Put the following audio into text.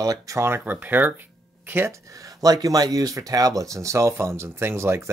Electronic repair kit, like you might use for tablets and cell phones and things like that.